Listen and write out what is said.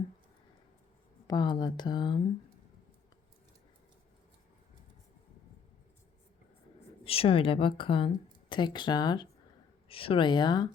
Bağladım. Şöyle bakın, tekrar şuraya.